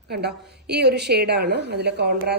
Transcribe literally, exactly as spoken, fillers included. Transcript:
കണ്ടോ, ഈ ഒരു ഷെയ്ഡാണ് അതിലെ കോൺട്രാസ്റ്റ്.